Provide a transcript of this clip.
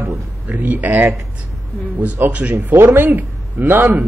React with oxygen forming non.